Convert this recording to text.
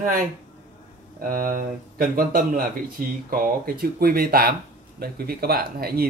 Hai, cần quan tâm là vị trí có cái chữ QB8. Đây quý vị các bạn hãy nhìn.